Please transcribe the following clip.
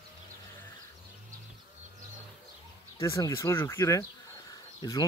Те съм ги сложил хире. Извън.